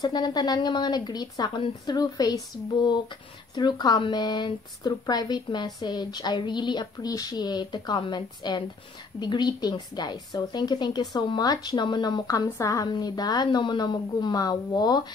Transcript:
Sa tanan-tanan nga mga nag-greet sa akon through Facebook, through comments, through private message, I really appreciate the comments and the greetings, guys. So, thank you, thank you so much. 너무너무 감사합니다. 너무너무 고마워.